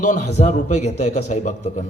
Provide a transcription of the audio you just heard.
2,000 रुपये घेता एका साई भक्ताकडनं.